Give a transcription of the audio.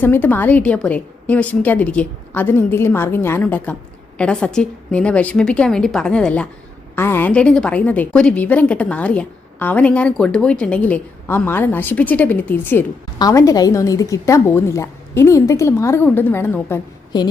സമയത്ത് മാല കിട്ടിയാ പോരെ, നീ വിഷമിക്കാതിരിക്കെ. അതിനെന്തെങ്കിലും മാർഗം ഞാനുണ്ടാക്കാം. എടാ സച്ചി, നിന്നെ വിഷമിപ്പിക്കാൻ വേണ്ടി പറഞ്ഞതല്ല. ആ ആന്റണി എന്ന് പറയുന്നതേ ഒരു വിവരം കെട്ട നാറിയ. അവനെങ്ങാനും കൊണ്ടുപോയിട്ടുണ്ടെങ്കിലേ ആ മാല നശിപ്പിച്ചിട്ടേ പിന്നെ തിരിച്ചു തരൂ. അവന്റെ കയ്യിൽ നിന്നൊന്നും ഇത് കിട്ടാൻ പോകുന്നില്ല. ഇനി എന്തെങ്കിലും മാർഗം ഉണ്ടെന്ന് വേണം നോക്കാൻ.